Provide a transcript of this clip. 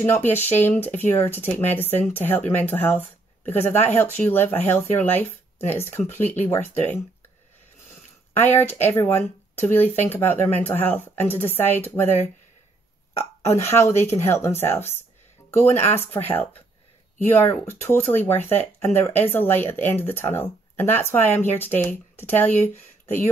Should not be ashamed if you are to take medicine to help your mental health, because if that helps you live a healthier life, then it is completely worth doing. I urge everyone to really think about their mental health and to decide whether on how they can help themselves. Go and ask for help. You are totally worth it, and there is a light at the end of the tunnel. And that's why I'm here today, to tell you that you